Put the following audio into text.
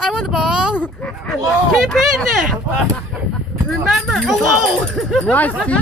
I want the ball. Keep hitting it. Remember. Oh, whoa. Do I see